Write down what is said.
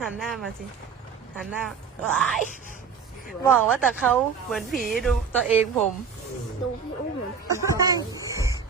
หันหน้ามาสิ หันหน้าว้าย บอกว่าแต่เขาเหมือนผีดูตัวเองผม ดูพี่อุ้มเหมือนผี